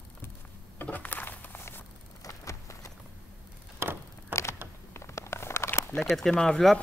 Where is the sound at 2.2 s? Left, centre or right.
Left.